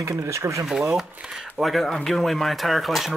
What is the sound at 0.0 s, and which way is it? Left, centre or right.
Speech, right.